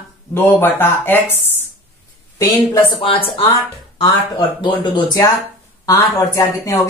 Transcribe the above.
2 बटा x, 3 plus 5 8, 8 और 2 into 2 4, 8 और 4 कितने हो गए?